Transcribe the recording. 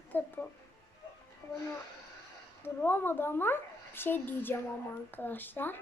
Tabi bana dur olmadı ama bir şey diyeceğim ama arkadaşlar.